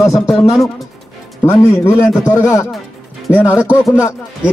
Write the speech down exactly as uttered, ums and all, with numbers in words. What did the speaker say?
విశ్వాసంతో ఉన్నాను. నన్ను వీలైనంత త్వరగా నేను అడక్కోకుండా.